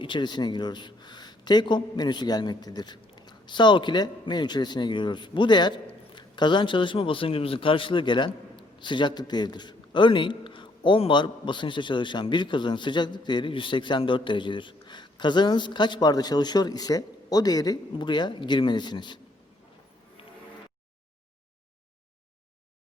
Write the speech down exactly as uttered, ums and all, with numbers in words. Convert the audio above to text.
İçerisine giriyoruz. T COM menüsü gelmektedir. Sağ ok ile menü içerisine giriyoruz. Bu değer kazan çalışma basıncımızın karşılığı gelen sıcaklık değeridir. Örneğin on bar basınçta çalışan bir kazanın sıcaklık değeri yüz seksen dört derecedir. Kazanınız kaç barda çalışıyor ise o değeri buraya girmelisiniz.